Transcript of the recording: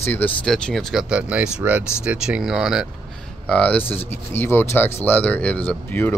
See the stitching, it's got that nice red stitching on it. This is Evotex leather. It is a